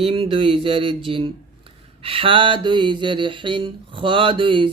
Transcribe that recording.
দুই জের জিন, হা দুই জের হিন, খ দুই।